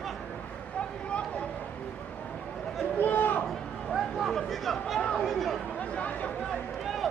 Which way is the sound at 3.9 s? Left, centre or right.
Centre.